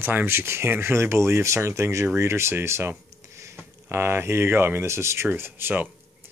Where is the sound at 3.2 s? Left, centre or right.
Right.